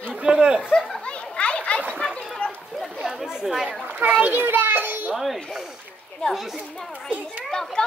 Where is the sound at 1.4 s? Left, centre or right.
Left.